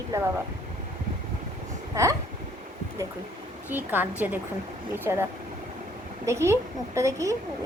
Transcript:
বাবা, হ্যাঁ দেখুন কি কাঁদছে, দেখুন বেচারা। দেখি মুখটা দেখি।